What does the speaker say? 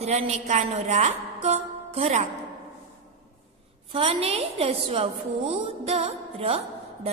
રને કાનો રા ક, ઘરાક. ફને રસ્વ ફૂ દ ર.